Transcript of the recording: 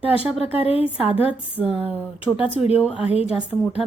तर अशा प्रकारे साधंच छोटाच व्हिडिओ आहे, जास्त मोठा.